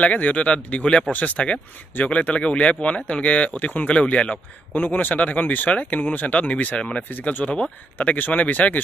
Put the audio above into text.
লাগে, যিহেতু এটা দীঘলীয়া প্ৰচেছ থাকে। যিসকলে এতিয়ালৈকে উলিয়াই পোৱা নাই, তেওঁলোকে অতি সোনকালে উলিয়াই লওক। কোনো কোনো চেণ্টাৰত সেইখন বিচাৰে, কোনো কোনো চেণ্টাৰত নিবিচাৰে। মানে ফিজিকেল য'ত হ'ব তাতে কিছুমানে বিচাৰে।